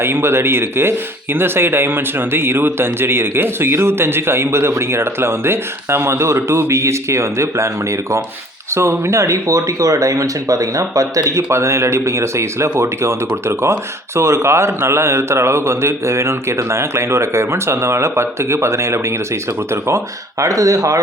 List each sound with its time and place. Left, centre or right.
0.0 s speech: right
20.4 s speech: right